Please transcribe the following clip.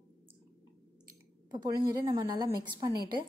இப்போ புழிஞ்சிட்டு நம்ம நல்லா மிக்ஸ் பண்ணிவிட்டு.